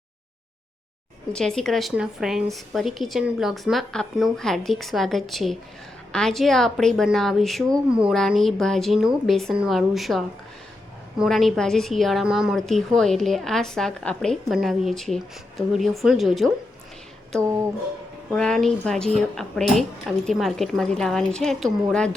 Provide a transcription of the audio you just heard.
જય શ્રી કૃષ્ણ ફ્રેન્ડ્સ, પરી કિચન બ્લોગ્સમાં આપનું હાર્દિક સ્વાગત છે. આજે આપણે બનાવીશું મૂળાની ભાજીનું બેસનવાળું શાક. મૂળાની ભાજી શિયાળામાં મળતી હોય એટલે આ શાક આપણે બનાવીએ છીએ, તો વિડીયો ફૂલ જોજો. તો મૂળાની ભાજી આપણે આવી રીતે માર્કેટમાંથી લાવવાની છે. તો મૂળા.